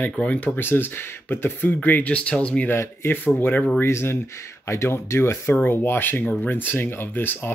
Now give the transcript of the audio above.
Growing purposes, but the food grade just tells me that if for whatever reason I don't do a thorough washing or rinsing of this.